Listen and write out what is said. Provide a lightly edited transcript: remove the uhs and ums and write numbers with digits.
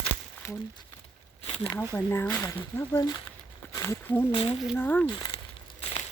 ฝน หนาวก็หนาว บัดนี้มาเบิ่งเห็ดหูหนูพี่น้อง